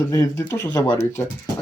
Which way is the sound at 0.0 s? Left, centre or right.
Left.